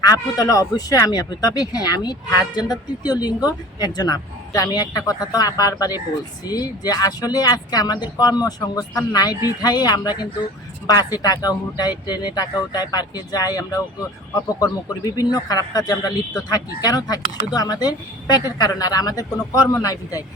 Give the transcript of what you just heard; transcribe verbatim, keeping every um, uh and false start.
আপু তাহলে অবশ্যই আমি আপু। তবে হ্যাঁ, আমি থার্ড জেন্ডার তৃতীয় লিঙ্গ একজন আপু। আমি একটা কথা তো বারবারই বলছি যে আসলে আজকে আমাদের কর্মসংস্থান নাই বিধায় আমরা কিন্তু বাসে টাকা উঠাই, ট্রেনে টাকা উঠাই, পার্কে যাই, আমরা অপকর্ম করি, বিভিন্ন খারাপ কাজে আমরা লিপ্ত থাকি। কেন থাকি? শুধু আমাদের পেটের কারণে, আর আমাদের কোনো কর্ম নাই বিধায়।